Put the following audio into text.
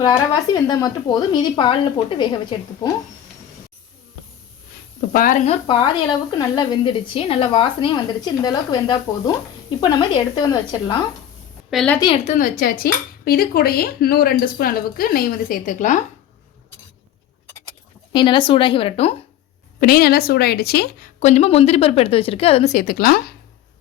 ஒரு அரைவாசி வெந்தால் மட்டும் போதும். மீதி பாலில் போட்டு வேக வச்சு எடுத்துப்போம். இப்போ பாருங்கள், ஒரு பாதி அளவுக்கு நல்லா வெந்துடுச்சு. நல்லா வாசனையும் வந்துடுச்சு. இந்த அளவுக்கு வெந்தால் போதும். இப்போ நம்ம இதை எடுத்து வந்து வச்சிடலாம். இப்போ எல்லாத்தையும் எடுத்து வந்து வச்சாச்சு. இப்போ இது கூடயே இன்னும் 2 ஸ்பூன் அளவுக்கு நெய் வந்து சேர்த்துக்கலாம். நெய் நல்லா சூடாகி வரட்டும். இப்போ நெய் நல்லா சூடாகிடுச்சு. கொஞ்சமாக முந்திரி பருப்பு எடுத்து வச்சுருக்கு, அதை வந்து சேர்த்துக்கலாம்.